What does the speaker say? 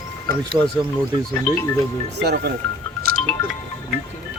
అవిశ్వాసం నోటీస్ ఉంది ఈరోజు. సార్, ఒక నిమిషం.